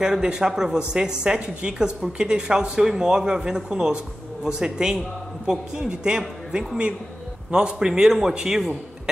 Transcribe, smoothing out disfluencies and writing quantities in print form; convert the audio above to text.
Quero deixar para você 7 dicas por que deixar o seu imóvel à venda conosco. Você tem um pouquinho de tempo? Vem comigo. Nosso primeiro motivo